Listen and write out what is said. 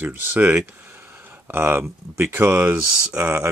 To say, because